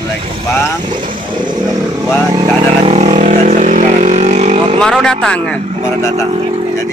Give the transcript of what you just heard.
Mulai kembang, sudah berbuah, tidak ada lagi hujan sampai sekarang. Oh, kemarau datang. Kemarau datang. Jadi